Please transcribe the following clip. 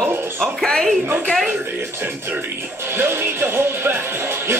Okay, okay. Saturday at 10:30. No need to hold back. You